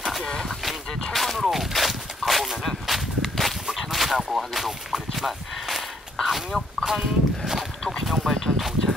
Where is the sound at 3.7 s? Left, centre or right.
Centre.